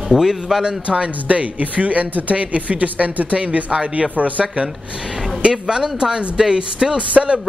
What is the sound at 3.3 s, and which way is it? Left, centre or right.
Speech, right.